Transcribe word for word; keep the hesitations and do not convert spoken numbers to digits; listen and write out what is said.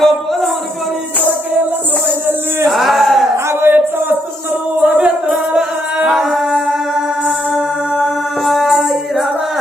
పోదాం అనుకోని దొరక ఎల్లమ్మ బయలుదేరి ఆగో ఎట్లా వస్తున్నారు ఓ బెత్తరారా.